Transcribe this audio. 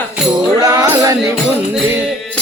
చూడాలని ఉంది.